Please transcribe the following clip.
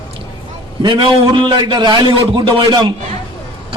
మేమేమో ఊర్లో ఇట్లా ర్యాలీ కొట్టుకుంటూ పోయినాం.